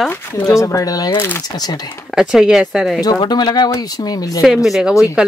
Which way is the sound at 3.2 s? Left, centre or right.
Left.